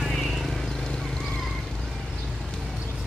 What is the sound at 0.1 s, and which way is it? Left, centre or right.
Vehicle, centre.